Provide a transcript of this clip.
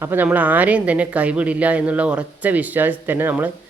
അപ്പോൾ നമ്മൾ ആരെയും തന്നെ കൈവിടില്ല എന്നുള്ള ഉറച്ച വിശ്വാസത്തിൽ തന്നെ നമ്മൾ.